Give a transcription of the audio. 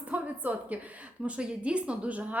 100%, тому що є дійсно дуже гарні.